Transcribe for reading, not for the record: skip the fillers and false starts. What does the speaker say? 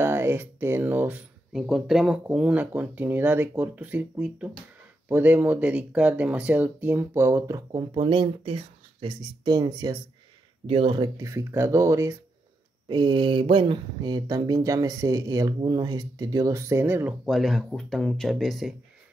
Nos encontremos con una continuidad de cortocircuito, podemos dedicar demasiado tiempo a otros componentes, resistencias, diodos rectificadores, bueno, también llámese algunos diodos Zener, los cuales ajustan muchas veces.